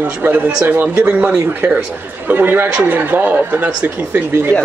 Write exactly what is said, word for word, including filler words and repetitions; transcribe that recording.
Rather than saying, well, I'm giving money, who cares? But when you're actually involved, and that's the key thing, being involved.